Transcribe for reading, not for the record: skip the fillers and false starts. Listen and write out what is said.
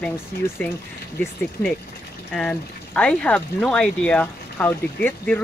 Using this technique, and I have no idea how they get the